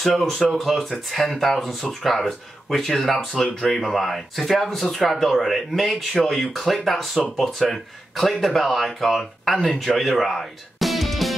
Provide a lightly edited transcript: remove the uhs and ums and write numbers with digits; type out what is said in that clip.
So close to 10,000 subscribers, which is an absolute dream of mine. So if you haven't subscribed already, make sure you click that sub button, click the bell icon, and enjoy the ride.